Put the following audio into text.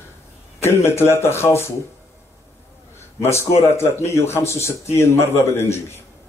كلمة لا تخافوا مذكورة 365 مرة بالإنجيل.